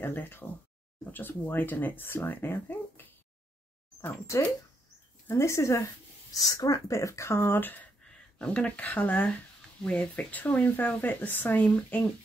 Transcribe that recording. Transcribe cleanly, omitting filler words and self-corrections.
A little. I'll just widen it slightly, I think. That'll do. And this is a scrap bit of card I'm going to colour with Victorian Velvet, the same ink.